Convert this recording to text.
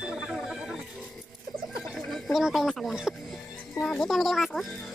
Hindi mo pa yung masabi yan. Grabe, pinamigay yung aso ko.